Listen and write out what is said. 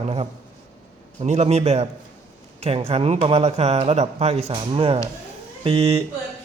นะครับ วันนี้เรามีแบบ แข่งขันประมาณราคาระดับภาคอีสานเมื่อ ปี